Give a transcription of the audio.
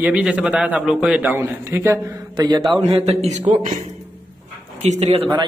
ये भी जैसे बताया था आप लोग को, ये डाउन है, ठीक है। तो ये डाउन है तो इसको किस तरीके से भरा।